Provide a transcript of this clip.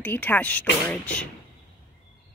Detached storage.